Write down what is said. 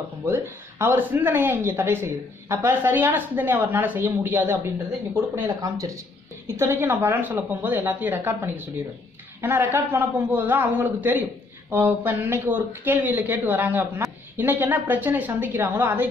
போகும்போது அவர் சிந்தனையை இங்கே தடை செய்யுது. அப்போ சரியான சிந்தனை அவரால் செய்ய முடியாது அப்படின்றது இங்கே கொடுப்பனையில் காமிச்சிருச்சு. இத்தனைக்கும் நான் பலன் சொல்ல போகும்போது எல்லாத்தையும் ரெக்கார்ட் பண்ணிக்க சொல்லிடுவேன். ஏன்னா ரெக்கார்ட் பண்ண போகும்போது தான் அவங்களுக்கு தெரியும். இப்போ இன்னைக்கு ஒரு கேள்வியில் கேட்டு வராங்க அப்படின்னா இன்னைக்கு என்ன பிரச்சனை சந்திக்கிறாங்களோ அதை.